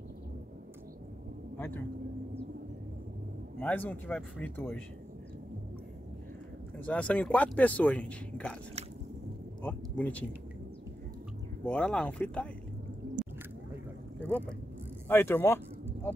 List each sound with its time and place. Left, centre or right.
1.6 s speech: centre
3.5 s speech: centre
6.8 s speech: centre
9.6 s speech: centre
11.6 s speech: centre
13.0 s boat: right
15.0 s speech: centre